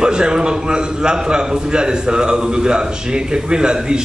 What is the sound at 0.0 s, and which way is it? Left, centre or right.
A man's voice, right.